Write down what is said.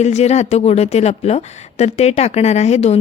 जे राहतं गोडं तेल आपलं, तर ते टाकणार आहे. 2.